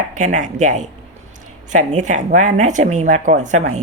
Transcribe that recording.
ขนาดใหญ่ สันนิษฐานว่าน่าจะมีมาก่อนสมัย